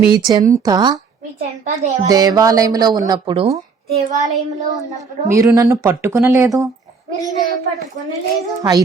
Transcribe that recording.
మీ చెంత మీ చెంత దేవాలయంలో ఉన్నప్పుడు దేవాలయంలో ఉన్నప్పుడు మీరు నన్ను పట్టుకునలేదు. మీరు నన్ను పట్టుకొనలేదు.